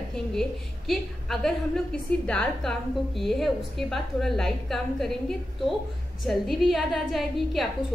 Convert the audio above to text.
रखेंगे कि अगर हम लोग किसी डार्क काम को किए हैं उसके बाद थोड़ा लाइट काम करेंगे तो जल्दी भी याद आ जाएगी कि आपको।